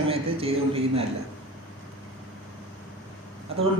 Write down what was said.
സമയത്ത് ചെയ്തുകൊണ്ടിരിക്കുന്നതല്ല. അതുകൊണ്ട്.